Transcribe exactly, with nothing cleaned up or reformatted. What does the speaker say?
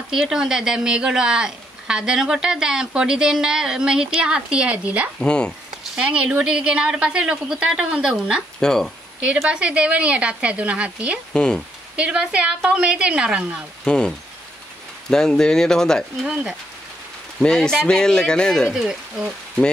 හතියට හොඳයි. දැන් මේගොල්ලෝ හදනකොට දැන් පොඩි දෙන්නම හිටියා හතිය හැදිලා. හ්ම්. දැන් එළුව ටික ගෙනාවට පස්සේ ලොකු පුතාට හොඳ වුණා. ඔව්. ඊට පස්සේ දෙවනියටත් හැදුනා හතිය. හ්ම්. ඊට පස්සේ ආපහු මේ දෙන්න අරන් ආවා. හ්ම්. දැන් දෙවෙනියට හොඳයි. හොඳයි. මේ ස්මෙල් එක නේද? ඔව්. මේ.